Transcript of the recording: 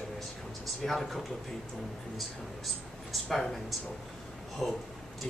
Generated content. So we had a couple of people in this kind of experimental hub.